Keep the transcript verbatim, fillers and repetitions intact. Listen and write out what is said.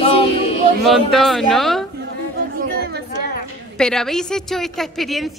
Un montón, ¿no? Un poquito demasiado. Pero habéis hecho esta experiencia.